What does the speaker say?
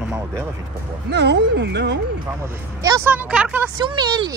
Mal dela, gente, Popó? Não, não. Calma, Zezinho. Eu só não quero que ela se humilhe.